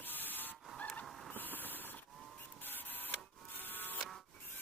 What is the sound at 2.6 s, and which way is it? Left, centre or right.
Printer, left.